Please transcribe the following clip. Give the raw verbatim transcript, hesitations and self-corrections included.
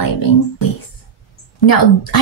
Please. Now,